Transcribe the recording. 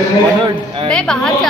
Honored. मैं बाहर।